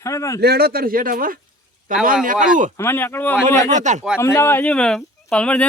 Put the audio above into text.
હેડો તાન. લેડો તને શેઠ, હવે તમારે નીકળવું. અમારે નીકળવું. તો નીકળો તાન. અમદાવાદ હજી પલવર.